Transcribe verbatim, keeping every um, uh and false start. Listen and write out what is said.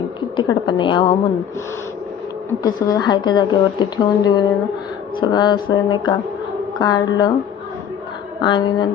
की तिखटपणा यावा म्हणून. ते सगळं आहे त्या जागेवरती ठेवून देऊन आहे ना, सगळं असं नाही का काढलं आणि नंतर.